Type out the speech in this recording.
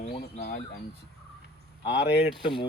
3 4 5 6 7 8.